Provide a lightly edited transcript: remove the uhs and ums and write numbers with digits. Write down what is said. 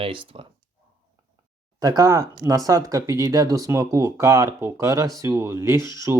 Така насадка підійде до смаку карпу, карасю, ліщу.